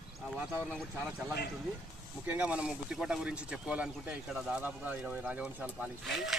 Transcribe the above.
వాతావరణం కూడా చాలా చల్లగా ఉంటుంది. ముఖ్యంగా మనము గుత్తికోట గురించి చెప్పుకోవాలనుకుంటే ఇక్కడ దాదాపుగా 20 రాజవంశాలు పాలించినాయి.